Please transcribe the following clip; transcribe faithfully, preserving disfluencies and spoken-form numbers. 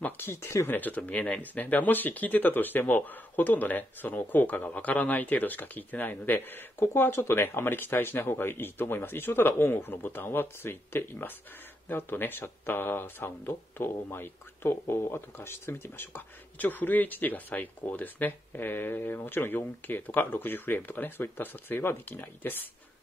まあ、効いてるようにはちょっと見えないんですね。だからもし効いてたとしても、ほとんどね、その効果がわからない程度しか効いてないので、ここはちょっとね、あまり期待しない方がいいと思います。一応ただオンオフのボタンはついています。で、あとね、シャッターサウンドとマイクと、あと画質見てみましょうか。一応フルエイチディーが最高ですね。えー、もちろんよんケーとかろくじゅうフレームとかね、そういった撮影はできないです。